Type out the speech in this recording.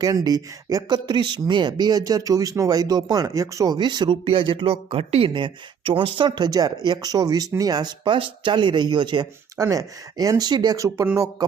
Candy 31 મે 2024નો વાયદો પણ 120 રૂપિયા જેટલો ઘટીને 64,120ની આસપાસ ચાલી રહ્યો છે. અને એનસીડેક્સ ઉપરનો.